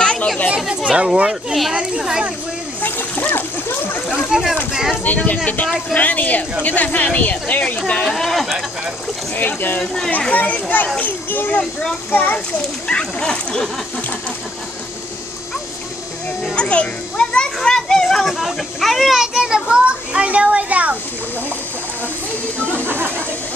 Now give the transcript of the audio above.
That'll work. Let him take it with him. Don't you have a basket on that Then you gotta get that honey up. Get that honey up. There you go. There you go. Okay, well, let's wrap it home. Everyone's in the pool or no one's out.